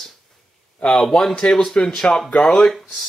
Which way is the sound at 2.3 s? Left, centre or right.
Left.